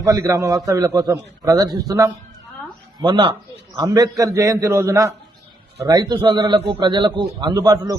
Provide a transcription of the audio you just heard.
పల్లి గ్రామ వాస్తవ్యుల కోసం ప్రదర్శిస్తున్నాం. మొన్న అంబేద్కర్ జయంతి రోజున రైతు సోదరులకు, ప్రజలకు అందుబాటులో.